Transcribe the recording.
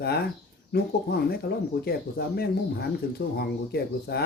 า หนูกกฮ้องในกะล่อมกูแก้กูสา แมงมุมหานขึ้นสู่ห้องกูแก้กูสา